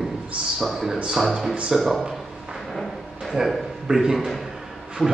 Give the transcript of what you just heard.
In a scientific setup, bringing full.